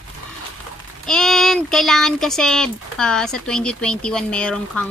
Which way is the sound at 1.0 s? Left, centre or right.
Centre.